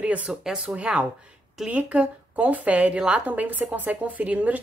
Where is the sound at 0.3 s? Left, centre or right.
Right.